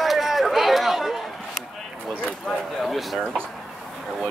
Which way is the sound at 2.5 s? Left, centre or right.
Centre.